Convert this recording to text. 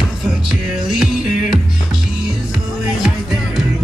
A cheerleader, she is always right there.